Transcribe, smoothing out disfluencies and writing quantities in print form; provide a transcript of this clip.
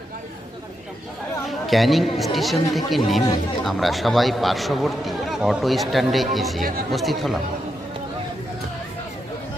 Canning station থেকে নেমে আমরা সবাই পার্শ্ববর্তী অটো স্ট্যান্ডে এসে উপস্থিত হলাম।